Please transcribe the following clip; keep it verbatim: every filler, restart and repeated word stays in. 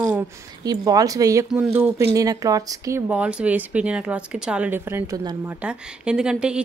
ఈ balls వేయకముందు పిండిన క్లాత్స్కి, balls వేసి పిండిన క్లాత్స్కి చాలా డిఫరెంట్ ఉందన్నమాట. ఎందుకంటే ఈ